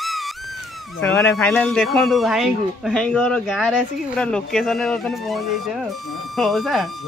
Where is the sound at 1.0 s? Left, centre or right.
Centre.